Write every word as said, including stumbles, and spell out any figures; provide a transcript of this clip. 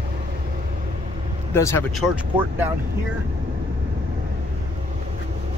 It does have a charge port down here.